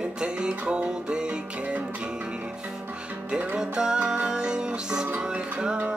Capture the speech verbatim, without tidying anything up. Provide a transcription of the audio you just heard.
And take all they can give. There are times my heart.